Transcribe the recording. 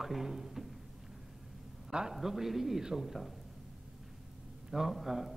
A dobrý lidi jsou tam. No a